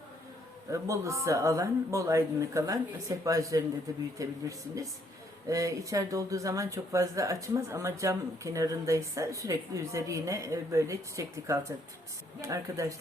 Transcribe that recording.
Bol ısı alan, bol aydınlık alan sehpa üzerinde de büyütebilirsiniz. İçeride olduğu zaman çok fazla açmaz ama cam kenarındaysa sürekli üzeri yine böyle çiçekli kalacaktır. Arkadaşlar.